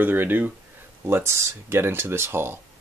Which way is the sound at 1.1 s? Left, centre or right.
Right.